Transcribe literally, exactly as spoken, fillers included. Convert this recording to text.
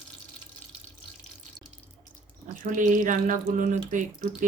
আসলে এই রান্নাগুলোতে একটু।